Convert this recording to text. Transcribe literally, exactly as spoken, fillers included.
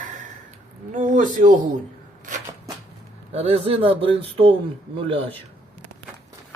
Ну ось і огонь. Резина Bridgestone нуляч.